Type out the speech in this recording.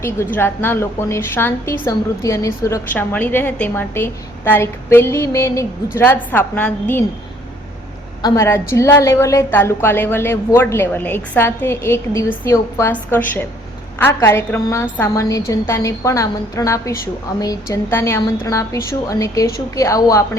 ગુજરાતના લોકોને શાંતિ, સમૃદ્ધિ અને સુરક્ષા મળી રહે તે માટે તારીખ 1 મેને ગુજરાત સ્થાપના દિન અમારા જિલ્લા લેવલે, તાલુકા લેવલે, વોર્ડ લેવલે એકસાથે એક દિવસીય ઉપવાસ કરશે. આ કાર્યક્રમમાં સામાન્ય જનતાને પણ આમંત્રણ આપીશું. અમે જનતાને આમંત્રણ આપીશું અને કહીશું કે આવો આપણે.